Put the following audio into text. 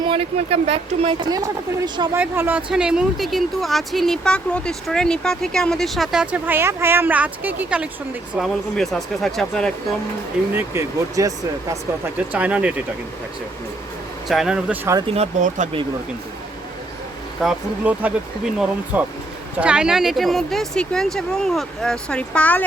আসসালামু আলাইকুম, welcome back to my channel. আশা করি সবাই ভালো আছেন। এই মুহূর্তে কিন্তু আছি নিপা ক্লথ স্টোরে। নিপা থেকে আমাদের সাথে আছে ভাইয়া। ভাইয়া, আমরা আজকে কি কালেকশন দেখব? আসসালামু আলাইকুম ভিউয়ার্স, আজকে থাকছে আপনার একদম ইউনিক গর্জিয়াস কাজ করা থাকছে, চায়না নেট। এটা কিন্তু থাকছে আপনার চায়নার মধ্যে 3.5 হাত বহর থাকবে এগুলোর কিন্তু। কাপড়গুলো থাকবে খুবই নরম সফট। চায়না নেটের মধ্যে সিকোয়েন্স এবং সরি পাল।